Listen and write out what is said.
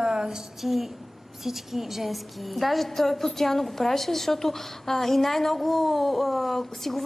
Защити всички женски. Даже той постоянно го правеше, защото и най-много си говори.